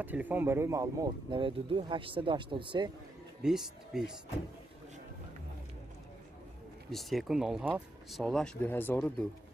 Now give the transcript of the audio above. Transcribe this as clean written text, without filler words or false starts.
Телефон барои маълумот 92 883 20 20. 2107, солаш 2002.